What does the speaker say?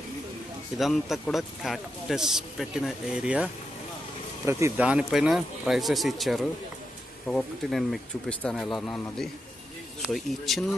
ఇదంతా కూడా క్యాక్టస్ పెట్టిన ఏరియా. ప్రతి దానిపైన ప్రైసెస్ ఇచ్చారు. ఒక్కొక్కటి నేను మీకు చూపిస్తాను ఎలా అన్నది. సో ఈ చిన్న